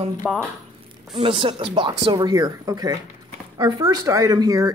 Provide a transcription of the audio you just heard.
Box. I'm gonna set this box over here. Okay. Our first item here